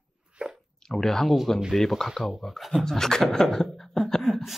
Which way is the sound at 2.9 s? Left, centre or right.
Centre.